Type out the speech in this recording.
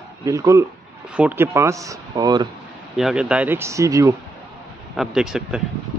बिल्कुल फोर्ट के पास और यहाँ के डायरेक्ट सी व्यू आप देख सकते हैं।